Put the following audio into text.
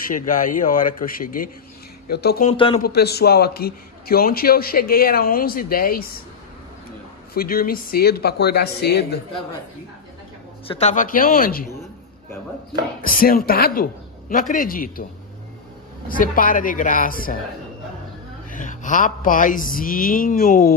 Chegar aí, a hora que eu cheguei. Eu tô contando pro pessoal aqui que ontem eu cheguei, era 11h10. Fui dormir cedo pra acordar cedo. Eu tava aqui. Você tava aqui aonde? Tava aqui. Sentado? Não acredito. Você para de graça. Rapazinho.